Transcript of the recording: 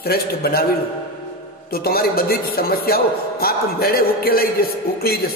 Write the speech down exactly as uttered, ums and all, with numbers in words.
શ્રેષ્ઠ બનાવી લો, તો તમારી બધી જ સમસ્યાઓ આપમેળે ઉકેલાઈ જશે, ઉકલી જશે.